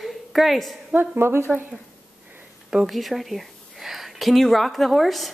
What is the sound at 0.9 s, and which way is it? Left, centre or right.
Speech, right.